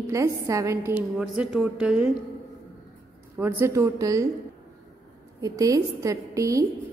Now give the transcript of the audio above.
Plus 17. What's the total? What's the total? It is 30.